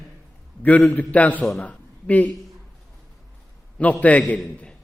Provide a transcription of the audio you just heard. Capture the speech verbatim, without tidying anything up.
Görüldükten sonra bir noktaya gelindi.